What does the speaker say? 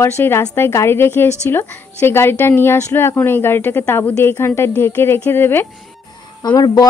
সেই রাস্তায় গাড়ি রেখে এসেছিলো, সেই গাড়িটা নিয়ে আসলো। এখন এই গাড়িটাকে তাঁবু দিয়ে এইখানটায় ঢেকে রেখে দেবে। আমার বর।